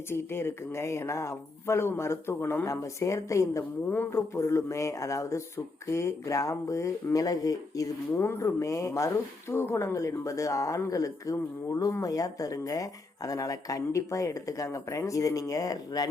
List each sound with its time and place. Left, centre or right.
0.1 s speech: left
2.6 s speech: left
3.6 s speech: left
8.1 s speech: left
8.4 s speech: left